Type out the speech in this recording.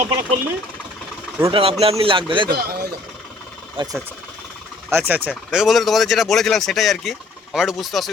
করলি রোটার আপনি আপনি লাগবে, তাই তো? আচ্ছা আচ্ছা আচ্ছা আচ্ছা। দেখো বন্ধুরা, তোমাদের যেটা বলেছিলাম সেটাই আর কি, আমার একটু বুঝতে অসুবিধা।